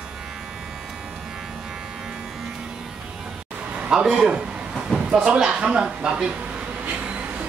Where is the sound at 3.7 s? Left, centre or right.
Right.